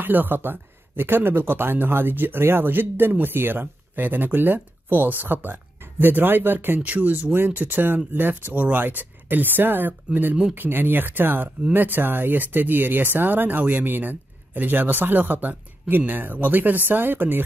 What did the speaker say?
لو خطأ؟ ذكرنا بالقطعة أنه هذه رياضة جدا مثيرة، فإذا نقول له false، خطأ. The driver can choose when to turn left or right. السائق من الممكن أن يختار متى يستدير يسارا أو يمينا. الإجابة صح لو خطأ؟ قلنا وظيفة السائق أنه.